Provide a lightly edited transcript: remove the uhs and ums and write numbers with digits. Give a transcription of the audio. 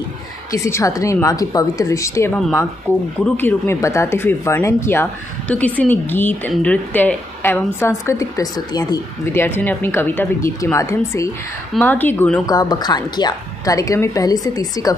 किसी छात्र ने मां के पवित्र रिश्ते एवं मां को गुरु के रूप में बताते हुए वर्णन किया तो किसी ने गीत, नृत्य एवं सांस्कृतिक प्रस्तुतियां दी। विद्यार्थियों ने अपनी कविता व गीत के माध्यम से मां के गुणों का बखान किया। कार्यक्रम में पहले से तीसरी कक्षा।